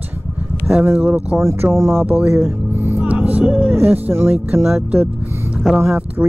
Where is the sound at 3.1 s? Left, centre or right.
Right.